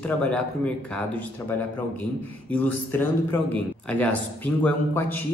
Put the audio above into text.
Trabalhar para o mercado, de trabalhar para alguém, ilustrando para alguém. Aliás, Pingo é um coati.